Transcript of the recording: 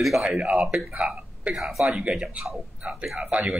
呢個係碧霞花園嘅入口嚇，碧霞花園嘅。